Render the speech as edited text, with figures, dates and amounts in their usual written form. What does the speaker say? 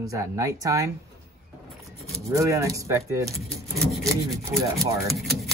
It was at nighttime, really unexpected. Didn't even pull that hard.